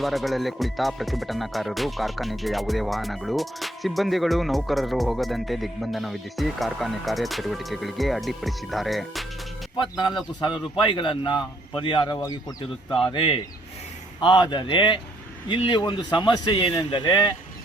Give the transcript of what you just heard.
ದ್ವಾರಗಳಲ್ಲೇ ಕುಳಿತ ಪ್ರತಿಭಟನಾಕಾರರು ಕಾರ್ಖಾನೆಗೆ ಯಾವುದೇ ವಾಹನಗಳು, ಸಿಬ್ಬಂದಿಗಳು, ನೌಕರರು ಹೋಗದಂತೆ ದಿಗ್ಬಂಧನ ವಿಧಿಸಿ ಕಾರ್ಖಾನೆ ಕಾರ್ಯಚಟುವಟಿಕೆಗಳಿಗೆ ಅಡ್ಡಿಪಡಿಸಿದ್ದಾರೆ. 24,000 ರೂಪಾಯಿಗಳನ್ನು ಪರಿಹಾರವಾಗಿ ಕೊಟ್ಟಿರುತ್ತಾರೆ. ಆದರೆ ಇಲ್ಲಿ ಒಂದು ಸಮಸ್ಯೆ ಏನೆಂದರೆ,